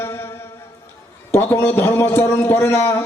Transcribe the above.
কখনো ধর্মাচরণ করে না।